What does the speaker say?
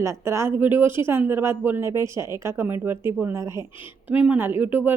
तर आज व्हिडिओशी संदर्भात बोलण्यापेक्षा एका कमेंटवरती बोलणार आहे. तुम्ही म्हणाल यूट्यूबवर.